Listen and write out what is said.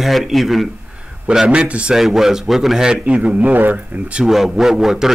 Head even, what I meant to say was we're going to head even more into World War III.